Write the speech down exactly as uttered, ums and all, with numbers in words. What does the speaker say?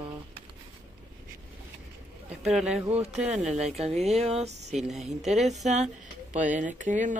Espero les guste, denle like al video, si les interesa pueden escribirnos.